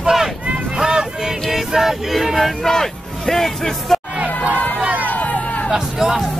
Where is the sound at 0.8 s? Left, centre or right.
Centre.